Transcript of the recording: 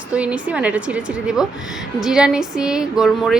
আস্তই নিছি, মানে এটা ছিঁড়ে ছিঁড়ে দিব। জিরা নিছি, গোলমরিচ।